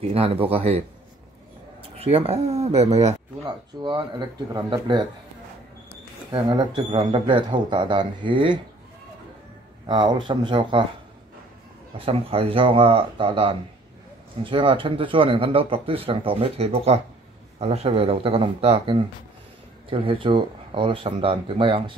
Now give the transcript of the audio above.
Tihna a ni bawk a hei hriam em em mai a. Tunah chuan electric randa blade, heng electric randa blade ho tah dan hi a awlsam zawk a, a sam khai zawnga tah dan an chheng a, then te chuanin kan lo practice reng tawh mai thei bawk a, a la hre ve lo te kan awm takin thil hi chu a awlsam dan ti mai ang.